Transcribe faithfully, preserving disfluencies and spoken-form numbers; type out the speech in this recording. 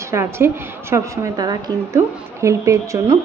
আছে সবসময় তারা কিন্তু হেল্পের জন্য।